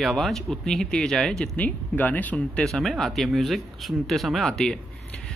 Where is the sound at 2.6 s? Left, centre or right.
Centre.